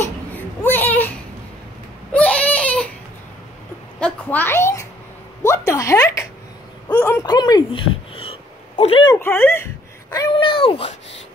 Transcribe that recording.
Where? Where? The crying? What the heck? I'm coming. Are they okay? I don't know.